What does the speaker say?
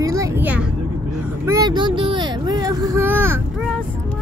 Really? Yeah. Bro, don't do it. Bro, bro.